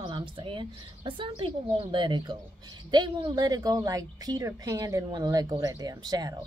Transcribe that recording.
All I'm saying. But some people won't let it go. They won't let it go like Peter Pan didn't want to let go of that damn shadow.